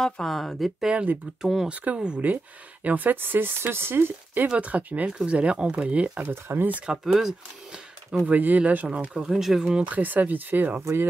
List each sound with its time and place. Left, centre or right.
0.0 s speech: centre
0.9 s speech: right
1.4 s speech: centre
2.0 s speech: centre
2.8 s speech: right
4.5 s speech: right
6.2 s speech: right
6.9 s speech: centre
8.3 s speech: right
8.8 s speech: right
9.2 s speech: centre
9.7 s speech: right
9.9 s speech: right